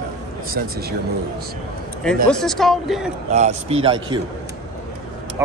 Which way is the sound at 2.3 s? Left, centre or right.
Centre.